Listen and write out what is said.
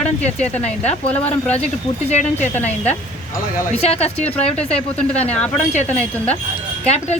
చేతనైందా? Polavaram project పూర్తి చేయడం చేతనైందా? Visakha steel privatise అయిపోతుంటే దాన్ని ఆపడం చేతనైతుందా? క్యాపిటల్